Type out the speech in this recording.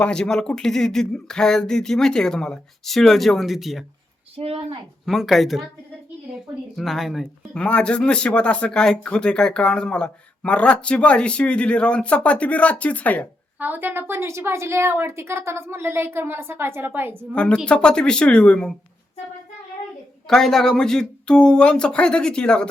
भाजी मला कुठली खायला देती माहिती आहे का तुम्हाला? शिळं जेवण देती. शिळं नाही. मग काय तर. रात्री तर केलेली आहे पनीरची. नाही नाही, माझ्याच नशिबात असं काय होतंय काय कळणार मला. मला रातची भाजी शिळी दिली राव आणि चपाती बी रातचीच आहे. अहो, त्यांना पनीरची भाजी लय आवडते, करतानाच म्हणलं लय कर, मला सकाळच्याला पाहिजे म्हणून केली. आणि चपाती बी शिळी होय मग. चपाती चांगल्या राहिले. काय लागा म्हणजे तू आमचा फायदा किती लागत.